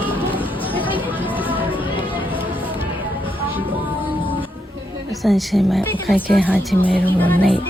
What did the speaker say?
ပိုက်ဆံရှင်းမယ်お会計始めるのね。